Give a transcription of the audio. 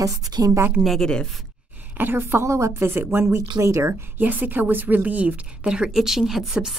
Tests came back negative. At her follow-up visit 1 week later, Yessika was relieved that her itching had subsided.